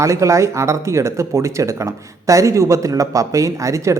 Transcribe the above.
പാളികളായി അടർത്തിയെടുത്ത് പൊടിച്ചെടുക്കണം. തരി രൂപത്തിലുള്ള പപ്പൈൻ അരിച്ചെടുത്ത.